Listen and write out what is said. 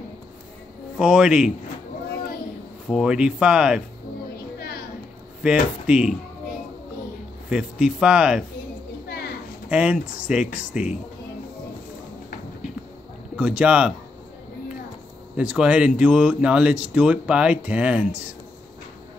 40, 45, 50, 55, and 60. Good job. Let's go ahead and do it. Now let's do it by tens.